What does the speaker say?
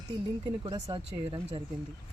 ప్రతి లింక్ని కూడా సర్చ్ చేయడం జరిగింది.